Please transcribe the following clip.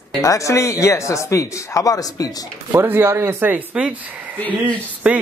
Actually, yes, a speech. How about a speech? What does the audience say? Speech? Speech. Speech.